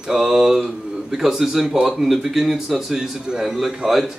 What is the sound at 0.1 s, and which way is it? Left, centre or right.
Speech, centre.